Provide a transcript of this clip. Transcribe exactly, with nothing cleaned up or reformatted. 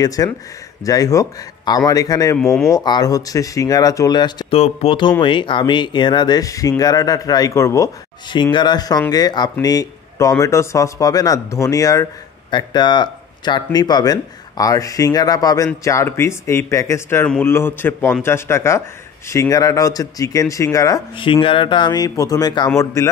দিয়েছেন। যাই হোক, আমার এখানে মোমো আর হচ্ছে সিঙ্গারা চলে আসছে। তো প্রথমেই আমি এনাদের সিঙ্গারাটা ট্রাই করব। সিঙ্গারার সঙ্গে আপনি টমেটো সস পাবেন আর ধনিয়ার একটা চাটনি পাবেন, আর সিঙ্গারা পাবেন চার পিস। এই প্যাকেজটার মূল্য হচ্ছে পঞ্চাশ টাকা। সিঙ্গারাটা হচ্ছে চিকেন সিঙ্গারা। সিঙ্গারাটা আমি প্রথমে কামড় দিলাম।